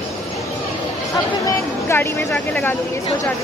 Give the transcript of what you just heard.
अब फिर मैं गाड़ी में जाके लगा लूँगी इसको चार्जिंग।